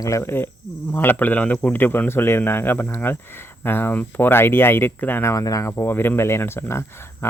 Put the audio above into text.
எங்களை மாலைப்பொழுதில் வந்து கூட்டிகிட்டு போகணுன்னு சொல்லியிருந்தாங்க. அப்போ நாங்கள் போகிற ஐடியா இருக்குது. ஆனால் வந்து நாங்கள் போக விரும்பலை. என்னென்னு சொன்னால்.